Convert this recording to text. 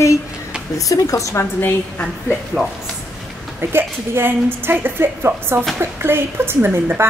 With a swimming costume underneath and flip-flops. They get to the end, take the flip-flops off quickly, putting them in the bag.